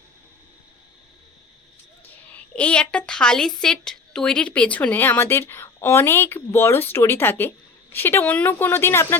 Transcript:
এই একটা থালি সেট তৈরির পেছনে আমাদের অনেক বড় স্টোরি থাকে, সেটা অন্য কোনো দিন আপনাদের।